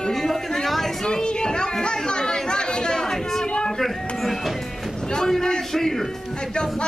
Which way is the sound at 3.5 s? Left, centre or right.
Centre.